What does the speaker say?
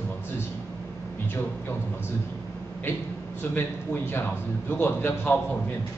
么字体，你就用什么字体。哎，顺便问一下老师，如果你在 PowerPoint 里面。